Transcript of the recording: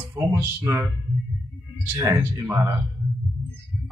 Transformational change in my life.